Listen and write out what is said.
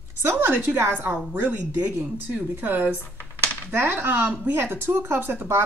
Someone that you guys are really digging too, because that we had the Two of Cups at the bottom.